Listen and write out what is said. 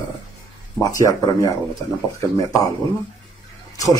matière première ولا تاع n'importe quel métal ولا تخرج.